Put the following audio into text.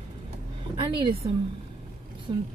I needed some.